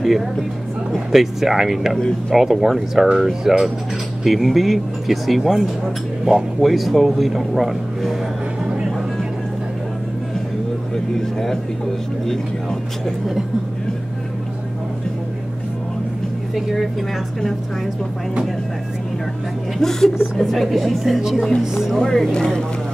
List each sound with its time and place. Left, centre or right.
0.0 s speech: centre
8.6 s vehicle: centre
16.5 s speech: centre
19.8 s speech: centre
21.9 s speech: centre